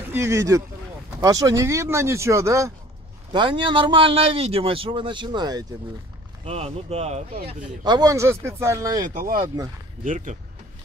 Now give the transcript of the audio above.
Не видит. А что, не видно ничего, да? Да не, нормальная видимость, что вы начинаете, блин. А, ну да, это Андрей. А вон же специально это, ладно. Дырка?